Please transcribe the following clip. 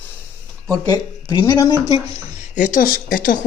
Porque primeramente estos